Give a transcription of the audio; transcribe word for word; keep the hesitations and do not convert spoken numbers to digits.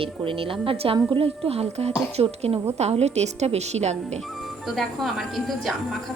বের করে নিলাম। আর জামগুলো একটু হালকা হাতে চটকে নেবো, তাহলে টেস্টটা বেশি লাগবে। তো দেখো, আমার কিন্তু জাম মাখা।